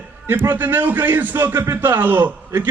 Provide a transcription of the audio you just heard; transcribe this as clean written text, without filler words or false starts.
І проти неукраїнського капіталу, який